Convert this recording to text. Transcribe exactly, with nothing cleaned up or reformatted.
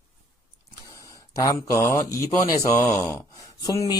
다음 거 이 번에서 송미.